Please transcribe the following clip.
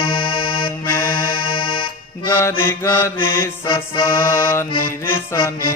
मैं। गा रे गा रे सा सा नी रे सा नी।